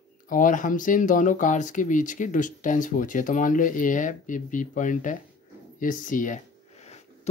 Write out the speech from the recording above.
और हमसे इन दोनों कार्स के बीच की डिस्टेंस पूछी है। तो मान लो ए है, ये बी पॉइंट है, ये सी है।